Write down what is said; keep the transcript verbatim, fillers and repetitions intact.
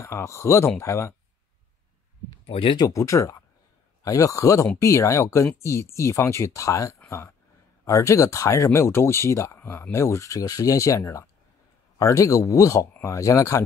啊，和统台湾，我觉得就不智了啊，因为和统必然要跟一一方去谈啊，而这个谈是没有周期的啊，没有这个时间限制的。而这个武统啊，现在看。